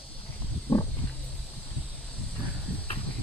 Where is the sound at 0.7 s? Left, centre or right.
Left.